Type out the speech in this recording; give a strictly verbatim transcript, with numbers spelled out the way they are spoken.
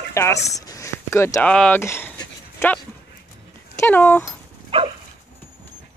Yes. Good dog. Drop. Kennel.